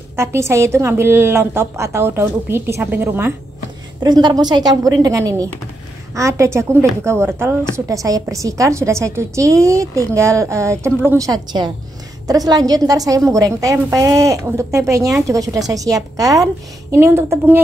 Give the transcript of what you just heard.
Tadi saya itu ngambil lontop atau daun ubi di samping rumah. Terus ntar mau saya campurin dengan ini. Ada jagung dan juga wortel, sudah saya bersihkan, sudah saya cuci, tinggal cemplung saja. Terus lanjut ntar saya mau goreng tempe. Untuk tempenya juga sudah saya siapkan. Ini untuk tepungnya.